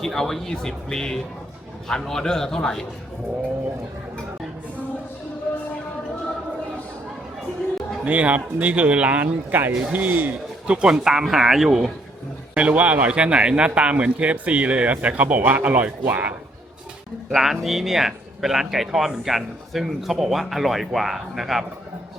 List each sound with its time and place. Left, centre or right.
0.0 s speech: centre
8.0 s speech: centre
10.7 s speech: centre
12.5 s speech: centre
17.3 s speech: centre